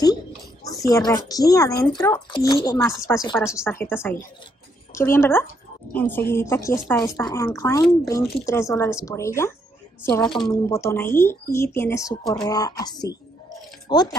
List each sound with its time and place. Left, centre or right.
0.8 s speech: centre